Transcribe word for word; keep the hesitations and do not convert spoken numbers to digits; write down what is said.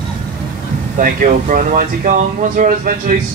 Thank you all for riding the Mighty Kong. Once the ride is eventually